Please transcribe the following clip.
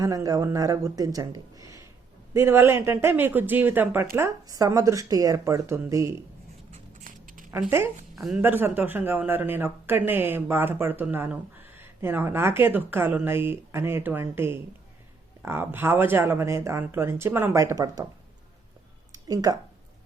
సహనంగా ఉన్నారో గుర్తించండి. దీనివల్ల ఏంటంటే మీకు జీవితం పట్ల సమదృష్టి ఏర్పడుతుంది. అంటే అందరూ సంతోషంగా ఉన్నారు, నేను ఒక్కడనే బాధపడుతున్నాను, నాకే దుఃఖాలు ఉన్నాయి అనేటువంటి ఆ భావజాలం అనే దాంట్లో నుంచి మనం బయటపడతాం. ఇంకా.